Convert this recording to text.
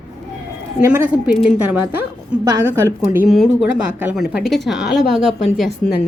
నిమ్మరసం పిండిన తర్వాత బాగా కలుపుకోండి. ఈ మూడు కూడా బాగా కలపండి. పట్టిక చాలా బాగా పనిచేస్తుందండి.